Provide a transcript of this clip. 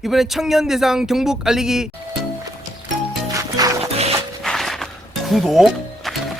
이번엔 청년 대상 경북 알리기. 구독.